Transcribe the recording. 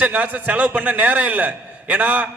காசு செலவு பண்ண நேரம் இல்லை. ஏன்னா